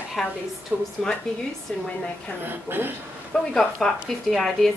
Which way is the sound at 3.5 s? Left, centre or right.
Centre.